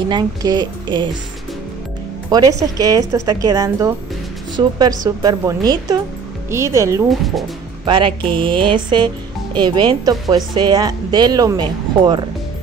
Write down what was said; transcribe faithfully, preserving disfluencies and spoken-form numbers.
Qué es. Por eso es que esto está quedando súper, súper bonito y de lujo para que ese evento pues sea de lo mejor.